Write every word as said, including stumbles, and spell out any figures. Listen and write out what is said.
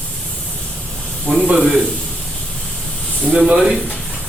ஒன்பது. இந்த மாதிரி.